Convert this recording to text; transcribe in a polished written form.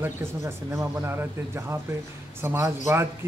अलग किस्म का सिनेमा बना रहे थे, जहाँ पे समाजवाद की।